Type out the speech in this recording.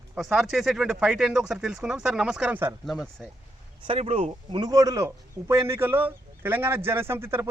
Sir చేసేటువంటి fight ఏందో ఒకసారి తెలుసుకుందాం. సార్ నమస్కారం సార్. నమస్తే సార్. ఇప్పుడు మునుగోడులో ఉప ఎన్నికల్లో తెలంగాణ జనసమితి తరపు.